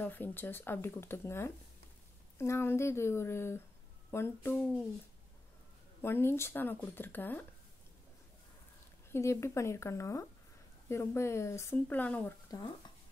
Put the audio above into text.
Half inches அப்படி கொடுத்துக்குங்க. நான் வந்து இது ஒரு 1 to 1 inch தான் நான் கொடுத்துருக்கேன். இது எப்படி பண்ணியிருக்கேன்னா, இது ரொம்ப சிம்பிளான ஒர்க் தான்.